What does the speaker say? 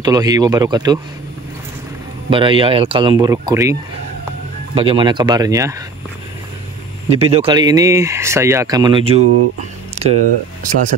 Warahmatullahi wabarakatuh. Baraya LK Lembur Kuring, bagaimana kabarnya? Di video kali ini saya akan menuju ke salah satu